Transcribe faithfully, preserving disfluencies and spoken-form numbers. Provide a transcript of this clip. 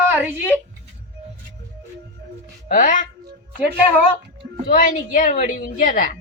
હરીજી? હે? કેટલે હો? ચોયની ઘેર વળી ઊંઝ્યા તા.